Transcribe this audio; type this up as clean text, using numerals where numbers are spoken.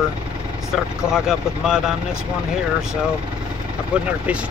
Start to clog up with mud on this one here, so I put another piece of